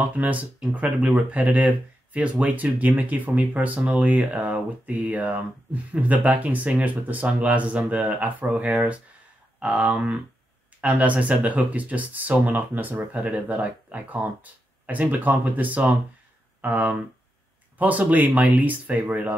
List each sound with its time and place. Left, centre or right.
0.0 s speech: right
13.2 s speech: right